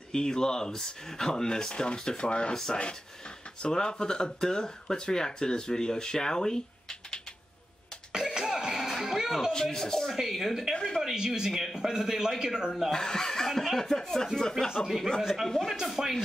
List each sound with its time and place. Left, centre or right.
0.1 s speech: centre
2.5 s speech: centre
8.1 s cough: centre
9.0 s a sound: centre
9.5 s speech: centre
10.1 s speech: centre
10.7 s speech: centre
11.0 s a man's voice: centre
12.9 s speech: centre
14.7 s speech: centre
15.4 s speech: centre
16.0 s a man's voice: centre